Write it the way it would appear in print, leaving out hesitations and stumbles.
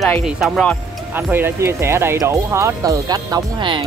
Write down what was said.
Đây thì xong rồi, anh Phi đã chia sẻ đầy đủ hết từ cách đóng hàng.